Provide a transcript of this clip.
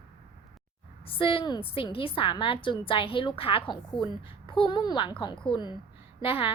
ซึ่งสิ่งที่สามารถจูงใจให้ลูกค้าของคุณ ผู้มุ่งหวังของคุณนะคะ